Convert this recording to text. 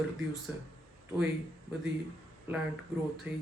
દિવસે, તોય બધી પ્લાન્ટ ગ્રો થઈ.